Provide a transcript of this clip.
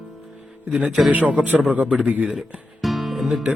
ഇതിന് ചെറിയ ഷോക്ക് അബ്സോർബറൊക്കെ പിടിപ്പിക്കും ഇതിൽ. എന്നിട്ട്